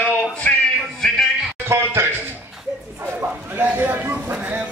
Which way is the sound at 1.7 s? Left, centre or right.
Right.